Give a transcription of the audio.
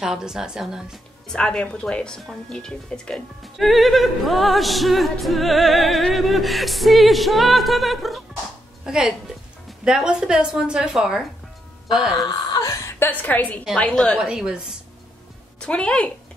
Child does not sound nice. It's iVamp with Waves on YouTube. It's good. Okay, that was the best one so far. Was. That's crazy. And like, look. What he was. 28.